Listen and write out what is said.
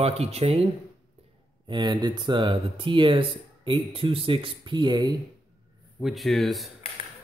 Chain, and it's the TS826PA, which is